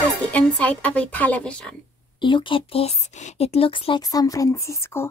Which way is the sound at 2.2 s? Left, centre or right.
Left.